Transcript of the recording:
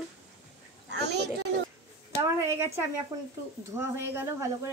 আমার হয়ে গেছে, আমি এখন একটু ধোয়া হয়ে গেল ভালো করে।